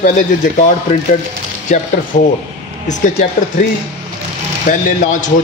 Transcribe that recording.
पहले जो jacquard printed chapter 4, इसके चैप्टर 3 पहले लॉन्च हो।